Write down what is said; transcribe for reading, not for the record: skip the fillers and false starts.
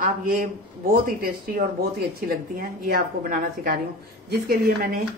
आप ये बहुत ही टेस्टी और बहुत ही अच्छी लगती हैं, ये आपको बनाना सिखा रही हूँ, जिसके लिए मैंने